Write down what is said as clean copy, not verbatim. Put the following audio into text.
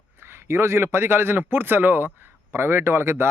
ఈరోజు వీళ్ళు 10 కాలేజీలను పూర్తిస్థాయిలో ప్రైవేట్ వాళ్ళకి.